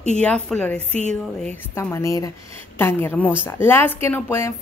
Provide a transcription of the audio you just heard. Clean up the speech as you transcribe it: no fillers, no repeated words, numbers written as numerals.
Y ha florecido de esta manera tan hermosa. Las que no pueden